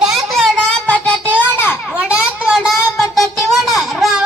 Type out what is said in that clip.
वड्यात वडा बटाटे वडा, वड्यात वडा बटाटे वडा.